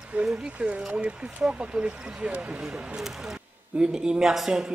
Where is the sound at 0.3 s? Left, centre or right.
Centre.